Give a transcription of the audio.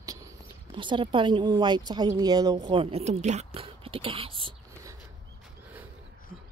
Masarap pa rin yung white saka yung yellow corn. Itong black, matigas.